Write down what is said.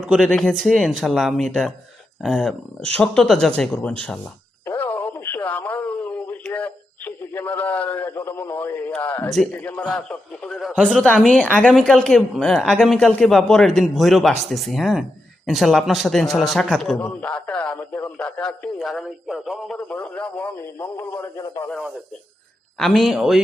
করে রেখেছি, ইনশাল্লাহ আমি এটা সত্যতা যাচাই করবো ইনশাল্লাহ। হ্যাঁ, অবশ্যই আমার অফিসে CC camera record মনে হয়, সিসি ক্যামেরা সব কিছু। হজরত, আমি আগামীকালকে বা পরের দিন ভৈরব আসতেছি, হ্যাঁ, ইনশাল্লাহ আপনার সাথে ইনশাল্লাহ সাক্ষাৎ করব। আমি তো এখন ঢাকা আছি, আগামী সোমবারে ভৈরব যাবো আমি, মঙ্গলবারে গেলে পাবেন আমাদেরকে। আমি ওই।